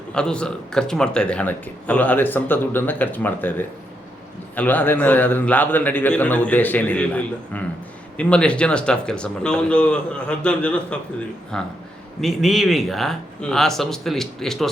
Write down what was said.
ಅದು ಖರ್ಚು ಮಾಡ್ತಾ ಇದೆ ಹಣಕ್ಕೆ ಅಲ್ವಾ? ಅದೇ ಸ್ವಂತ ದುಡ್ಡನ್ನು ಖರ್ಚು ಮಾಡ್ತಾ ಇದೆ ಅಲ್ವಾ? ಅದೇನು ಅದರಿಂದ ಲಾಭದಲ್ಲಿ ನಡಿಬೇಕನ್ನೋ ಉದ್ದೇಶ ಏನಿಲ್ಲ. ಇಲ್ಲ. ನಿಮ್ಮಲ್ಲಿ ಎಷ್ಟು ಜನ ಸ್ಟಾಫ್ ಕೆಲಸ ಮಾಡ್ತಾರೆ? ನಾವೊಂದು 16 ಜನ ಸ್ಟಾಫ್ ಇದ್ದೀವಿ. ಹಾಂ, ನೀವೀಗ ಆ ಸಂಸ್ಥೆಯಲ್ಲಿ ಎಷ್ಟು ವರ್ಷ?